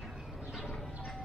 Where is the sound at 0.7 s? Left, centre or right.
Centre.